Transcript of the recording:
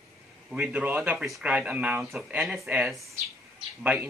Withdraw the prescribed amount of NSS by